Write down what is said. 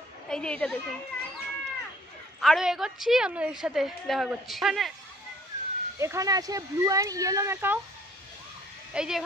এই যে এটা দেখুন। আরও এগোচ্ছি, আপনাদের সাথে দেখা করছি। এখানে আছে blue and yellow macaw. এই যে।